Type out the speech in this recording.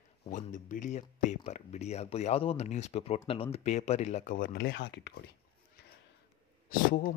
ಒಂದು ಬಿಳಿಯ ಪೇಪರ್, ಬಿಳಿ ಆಗ್ಬೋದು, ಯಾವುದೋ ಒಂದು ನ್ಯೂಸ್ ಪೇಪರ್, ಒಟ್ಟಿನಲ್ಲಿ ಒಂದು ಪೇಪರ್ ಇಲ್ಲ ಕವರ್ನಲ್ಲಿ ಹಾಕಿಟ್ಕೊಳ್ಳಿ.